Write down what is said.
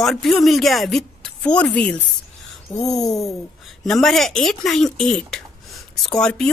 Scorpio मिल गया है with 4 wheels. O number है 898 स्कॉर्पियो।